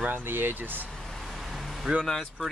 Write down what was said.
Around the edges. Real nice, pretty.